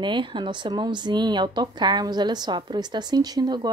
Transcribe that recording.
Né? A nossa mãozinha ao tocarmos, olha só, a Pro está sentindo agora.